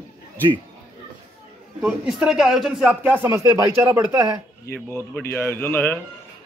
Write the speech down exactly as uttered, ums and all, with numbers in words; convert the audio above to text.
जी, तो इस तरह के आयोजन से आप क्या समझते हैं, भाईचारा बढ़ता है? ये बहुत बढ़िया आयोजन है।